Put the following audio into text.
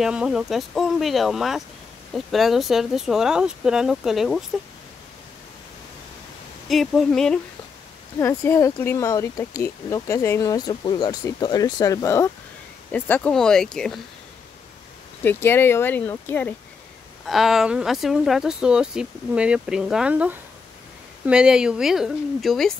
Digamos lo que es un video más, esperando ser de su agrado, esperando que le guste. Y pues miren, así es el clima ahorita aquí, lo que es en nuestro pulgarcito El Salvador. Está como de que quiere llover y no quiere. Hace un rato estuvo así medio pringando, media lluvia.